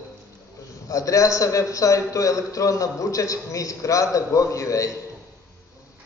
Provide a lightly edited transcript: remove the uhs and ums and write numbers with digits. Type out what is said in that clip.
Адреса веб-сайту електронна buchachmіськрада.gov.ua.